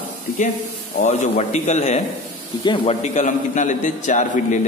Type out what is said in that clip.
ठीक है। और जो वर्टिकल है, ठीक है, वर्टिकल हम कितना लेते हैं, 4 फीट ले।